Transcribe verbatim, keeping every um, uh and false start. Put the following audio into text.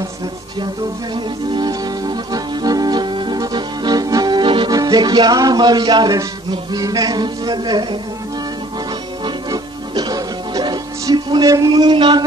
Să-ți dea dovezi. Te cheamă iarăși nu bineînțeles și pune mâna.